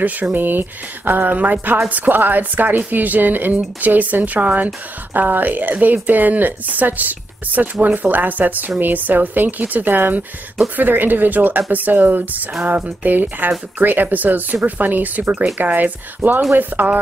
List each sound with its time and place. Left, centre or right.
0.0 s speech: right
16.2 s speech: right
16.5 s speech: right